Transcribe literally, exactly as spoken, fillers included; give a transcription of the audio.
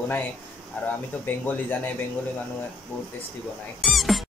বনায়। আৰু আমিতো বেংগলী জানে, বেংগলী মানুহে বহুত টেষ্টি বনায়।